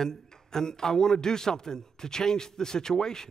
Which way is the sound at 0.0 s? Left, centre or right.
Centre.